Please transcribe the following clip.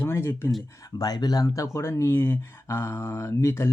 చెప్పింది. బైబిల్ అంతా కూడా మీ తల్లి.